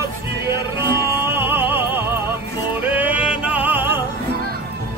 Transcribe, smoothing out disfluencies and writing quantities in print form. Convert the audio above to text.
Sierra Morena.